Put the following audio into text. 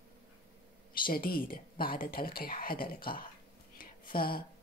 شديد بعد تلقيح هذا اللقاح.